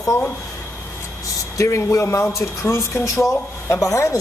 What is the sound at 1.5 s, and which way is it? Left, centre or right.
Speech, left.